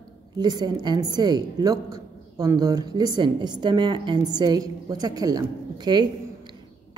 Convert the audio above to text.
Listen and say. Look انظر، listen استمع، and say وتكلم. Okay.